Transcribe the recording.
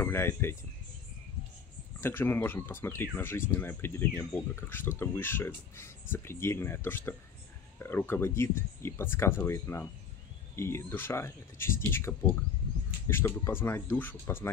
Управляет этим. Также мы можем посмотреть на жизненное определение Бога как что-то высшее, запредельное, то, что руководит и подсказывает нам. И душа — это частичка Бога. И чтобы познать душу, познать